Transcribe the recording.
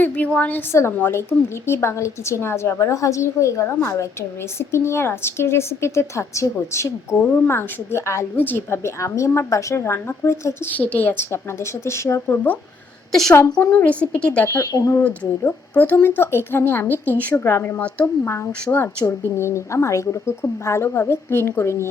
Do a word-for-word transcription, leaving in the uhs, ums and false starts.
Everyone, আসসালামু আলাইকুম। লিপি বাঙালি কিচেনে আজ আবারও হাজির হয়ে গেলাম আরও একটা রেসিপি নিয়ে। আর আজকের রেসিপিতে থাকছে হচ্ছে গরুর মাংস দিয়ে আলু। যেভাবে আমি আমার বাসায় রান্না করে থাকি সেটাই আজকে আপনাদের সাথে শেয়ার করব। তো সম্পূর্ণ রেসিপিটি দেখার অনুরোধ রইল। প্রথমে তো এখানে আমি তিনশো গ্রামের মতো মাংস আর চর্বি নিয়ে নিলাম, আর এগুলোকে খুব ভালোভাবে ক্লিন করে নিয়ে।